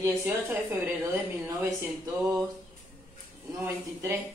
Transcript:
18 de febrero de 1993.